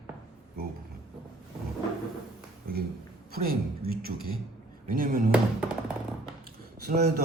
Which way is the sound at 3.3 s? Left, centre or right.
Right.